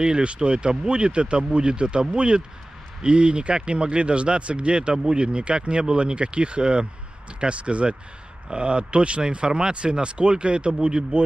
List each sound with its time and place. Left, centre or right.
0.0 s speech: centre